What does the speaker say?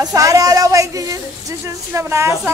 सारे आ जाओ भाई, जिस जिसने बनाया सब।